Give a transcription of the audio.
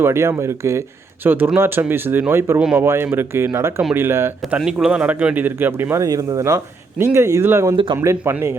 வடியாமல் இருக்குது, ஸோ துர்நாற்றம் வீசுது, நோய் பரவும் அபாயம் இருக்குது, நடக்க முடியல, தண்ணிக்குள்ளே தான் நடக்க வேண்டியது இருக்குது அப்படி மாதிரி இருந்ததுன்னா நீங்கள் இதில் வந்து கம்ப்ளைண்ட் பண்ணீங்க.